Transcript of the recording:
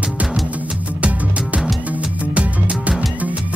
(no speech)